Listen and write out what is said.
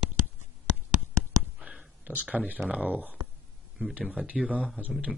Das kann ich dann auch mit dem Radierer, also mit dem